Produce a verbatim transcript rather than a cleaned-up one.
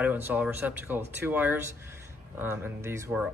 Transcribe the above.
To install a receptacle with two wires, um, and these were